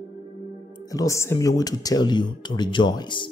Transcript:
The Lord sent me away to tell you to rejoice.